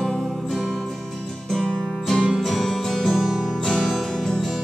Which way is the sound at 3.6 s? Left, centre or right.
Centre.